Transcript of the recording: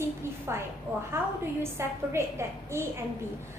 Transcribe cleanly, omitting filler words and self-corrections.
Simplify or how do you separate that A and B?